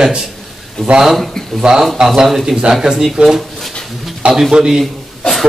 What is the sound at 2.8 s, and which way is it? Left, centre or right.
Speech, centre.